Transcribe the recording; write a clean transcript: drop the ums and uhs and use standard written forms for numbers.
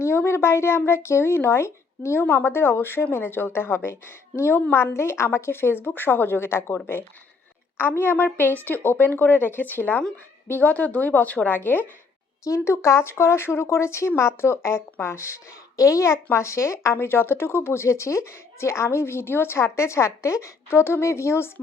নিয়মের বাইরে আমরা কেউই নয়, নিয়ম আমাদের অবশ্যই মেনে চলতে হবে। নিয়ম মানলেই আমাকে ফেসবুক সহযোগিতা করবে। আমি আমার পেজটি ওপেন করে রেখেছিলাম বিগত 2 বছর আগে, কিন্তু কাজ করা শুরু করেছি মাত্র 1 মাস। এই 1 মাসে আমি যতটুকু বুঝেছি যে আমি ভিডিও ছাড়তে ছাড়তে প্রথমে ভিউজ।